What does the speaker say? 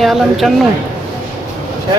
Alam Channu.